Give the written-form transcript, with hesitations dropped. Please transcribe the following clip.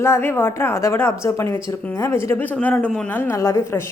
நல்லாவே வாட்டரை அதை விட அப்சர்வ் பண்ணி வச்சுருக்குங்க. வெஜிடபிள்ஸ் இன்னும் 2-3 நாள் நல்லாவே ஃப்ரெஷ்.